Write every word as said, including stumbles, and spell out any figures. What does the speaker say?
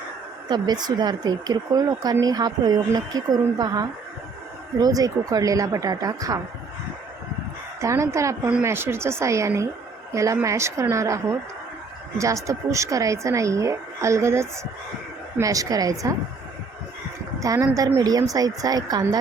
तब्येत सुधारते. किरकोळ लोकांनी हा प्रयोग नक्की करून पहा. रोज एक उकडलेला बटाटा खा. त्यानंतर आपण मॅशरच्या साहाय्याने याला मॅश करणार आहोत. जास्त पुश करायचं नाही आहे, अलगदच मॅश करायचा. त्यानंतर मीडियम साईजचा एक कांदा.